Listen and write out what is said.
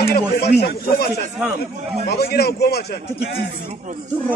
You must win. Just take calm. You must win. Take it easy. Don't.